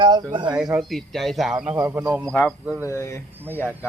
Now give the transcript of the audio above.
สงสัยเขาติดใจสาวนครพนมครับ ก็เลยไม่อยากกลับ